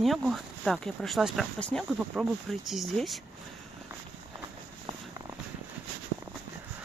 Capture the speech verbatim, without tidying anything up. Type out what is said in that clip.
Снегу. Так, я прошлась прямо по снегу и попробую пройти здесь.